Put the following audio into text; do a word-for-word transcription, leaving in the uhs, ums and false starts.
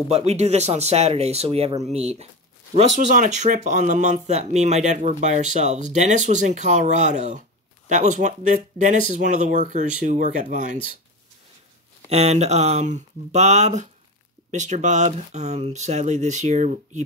But we do this on Saturday, so we ever meet. Russ was on a trip on the month that me and my dad were by ourselves. Dennis was in Colorado. That was one. Dennis is one of the workers who work at Vines. And um, Bob, Mister Bob, um, sadly this year he